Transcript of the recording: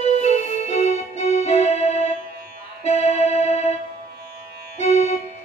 (no speech)